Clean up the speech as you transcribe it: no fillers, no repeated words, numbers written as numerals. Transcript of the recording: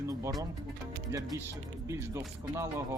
Боронку для більш досконалого.